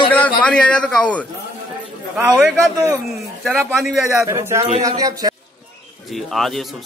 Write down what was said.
गिलास पानी आ जाए तो कहा होएगा, तो चरा पानी भी आ जाए तो। जी आज ये।